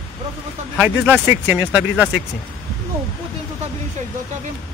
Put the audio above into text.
Vreau să vă stabilim. Haideți la secție, mi-o stabiliți la secție. Nu, putem să stabilim și aici, dar avem.